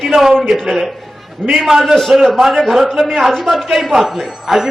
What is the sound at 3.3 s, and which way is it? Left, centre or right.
Speech, centre.